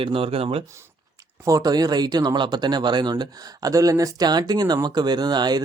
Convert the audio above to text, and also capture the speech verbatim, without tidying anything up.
ഇടുന്നവർക്ക് നമ്മൾ ഫോട്ടോയും റേറ്റും നമ്മൾ അപ്പം തന്നെ പറയുന്നുണ്ട്. അതുപോലെ തന്നെ സ്റ്റാർട്ടിങ് നമുക്ക് വരുന്നത് ആയിരത്തി.